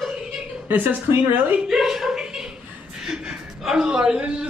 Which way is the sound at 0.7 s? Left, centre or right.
Right.